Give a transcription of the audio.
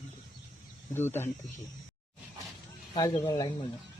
Dutan tusi. Ai jaba line mano.